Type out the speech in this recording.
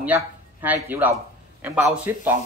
Nha, 2 triệu đồng em bao ship toàn.